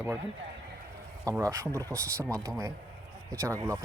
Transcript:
পারবেন। আমরা সুন্দর প্রসেসের মাধ্যমে এই চারাগুলো।